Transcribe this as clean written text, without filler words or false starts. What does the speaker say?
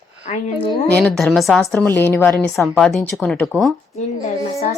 అయినను నేను ధర్మశాస్త్రము లేని వారిని సంపాదించుకొనుటకు నేను ధర్మశాస్త్రం.